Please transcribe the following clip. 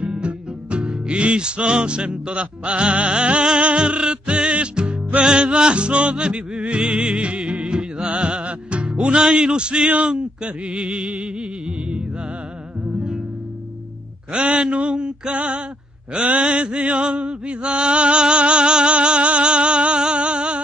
Y sos en todas partes pedazo de mi vida, una ilusión querida que nunca he de olvidar.